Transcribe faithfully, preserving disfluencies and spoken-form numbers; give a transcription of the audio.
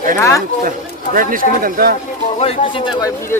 Brightness kami tanta. Oi, kisin ta video.